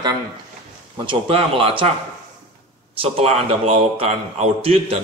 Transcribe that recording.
Akan mencoba melacak setelah Anda melakukan audit dan